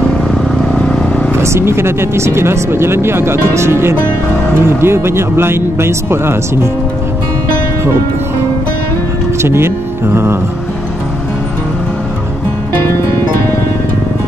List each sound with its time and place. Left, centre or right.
0.3 s vehicle: centre
1.4 s speech: right
9.4 s speech: right